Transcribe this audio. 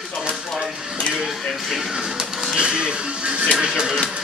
SummerSlam, new entrant, CJ signature move.